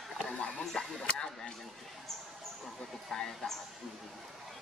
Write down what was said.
តែមកមុនដាក់វាទៅហៅយ៉ាងចឹងគាត់ទៅតែដាក់។